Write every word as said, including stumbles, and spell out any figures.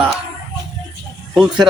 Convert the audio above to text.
ফুলসেরা।